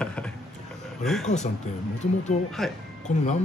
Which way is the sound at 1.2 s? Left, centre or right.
Left.